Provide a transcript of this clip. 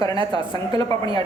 करण्याचा संकल्प आपण या.